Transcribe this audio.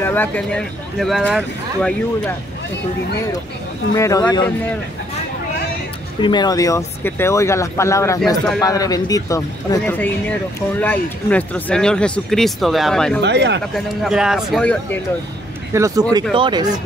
La va a tener, le va a dar su ayuda, su dinero. Primero Dios. Primero Dios, que te oiga las palabras nuestro Padre bendito. Nuestro ese dinero con like. Nuestro Señor Jesucristo, vea, bueno. Gracias. De los suscriptores.